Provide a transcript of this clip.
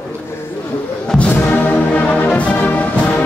(no speech)